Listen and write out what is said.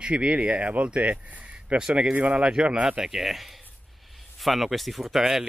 Civili e a volte persone che vivono alla giornata e che fanno questi furtarelli.